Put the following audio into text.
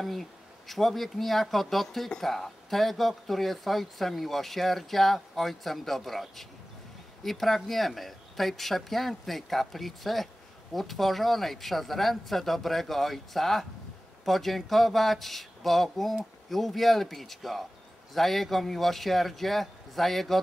Człowiek niejako dotyka tego, który jest Ojcem miłosierdzia, Ojcem dobroci. I pragniemy tej przepięknej kaplicy utworzonej przez ręce dobrego Ojca podziękować Bogu i uwielbić Go za Jego miłosierdzie, za Jego